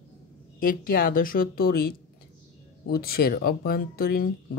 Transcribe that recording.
একটি আদর্শ তড়িৎ উৎসের অভ্যন্তরীণ।